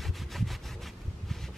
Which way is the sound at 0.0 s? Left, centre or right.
Centre.